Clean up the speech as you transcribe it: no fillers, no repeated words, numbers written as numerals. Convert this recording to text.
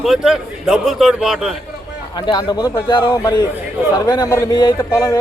పోతే డబ్బులతోటి పోవటమే. అంటే అంతకుముందు ప్రచారం మరి సర్వే నెంబర్లు మీ అయితే పొలం.